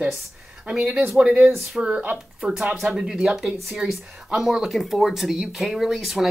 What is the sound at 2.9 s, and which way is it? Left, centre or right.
Speech, centre.